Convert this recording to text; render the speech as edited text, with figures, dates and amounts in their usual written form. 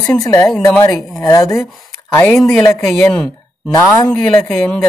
கொஸ்டின்ஸில் இந்த மாதிரி, அதாவது 5 இலக்க எண், 4 இலக்க எண்கள்.